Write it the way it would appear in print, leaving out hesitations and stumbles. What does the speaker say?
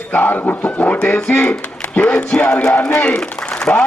Car గుర్తు ఓటేసి కేసీఆర్ గారిని.